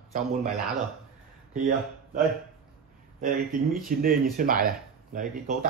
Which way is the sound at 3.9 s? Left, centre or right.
Right.